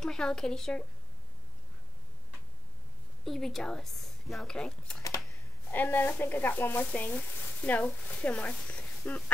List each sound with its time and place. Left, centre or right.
0.0 s speech: centre
3.3 s speech: centre
5.7 s speech: left